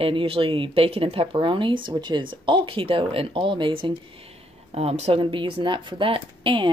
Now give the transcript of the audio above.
And usually bacon and pepperonis, which is all keto and all amazing. So I'm going to be using that for that.